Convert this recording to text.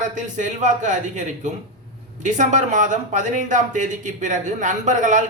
செல்வாக்கு அதிகரிக்கும். டிசம்பர் மாதம் 15ஆம் தேதிக்கு பிறகு நண்பர்களால்